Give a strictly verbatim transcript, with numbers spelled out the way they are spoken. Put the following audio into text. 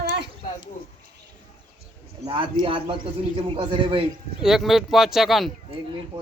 એટલે હાથ હાથ બાદ કશું નીચે મુકાશે રે ભાઈ. એક મિનિટ પાંચ સેકન્ડ. એક મિનિટ.